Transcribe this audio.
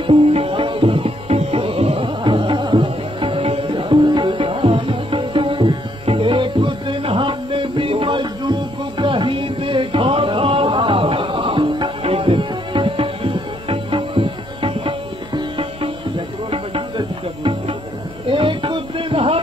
एक दिन हमने भी मजनू को कहीं देखा था। एक दिन।